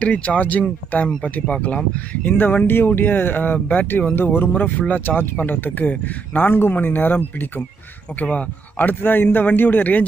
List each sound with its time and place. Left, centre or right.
0.0 s speech: left
2.0 s speech: left
8.7 s speech: left